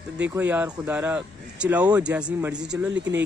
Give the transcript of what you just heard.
तो देखो यार, खुदारा चलाओ जैसी मर्जी चलो, लेकिन एक।